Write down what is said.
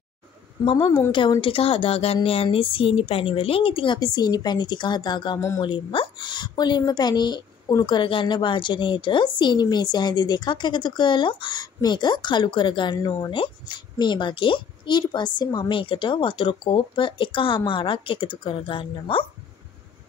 මම මුං කැවුම් ටික හදාගන්න යන්නේ සීනි පැණි වලින්. ඉතින් අපි සීනි පැණි ටික හදාගමු මුලින්ම. මුලින්ම පැණි උණු කරගන්න භාජනයට සීනි මේස හැඳි දෙකක් එකතු කරලා මේක කළු කරගන්න ඕනේ මේ වගේ. ඊට පස්සේ මම ඒකට වතුර කෝප්ප එකහමාරක් එකතු කරගන්නවා.